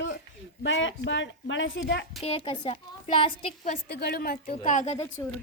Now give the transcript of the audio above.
ಬಳಸಿದ ಕಸ, ಪ್ಲಾಸ್ಟಿಕ್ ವಸ್ತುಗಳು ಮತ್ತು ಕಾಗದ ಚೂರು.